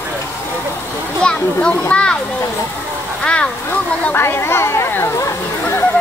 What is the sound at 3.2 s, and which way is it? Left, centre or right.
Speech, centre.